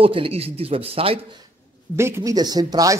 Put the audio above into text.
Hotel is in this website. Make me the same price.